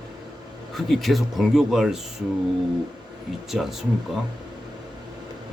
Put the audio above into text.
흑이 계속 공격할 수 있지 않습니까?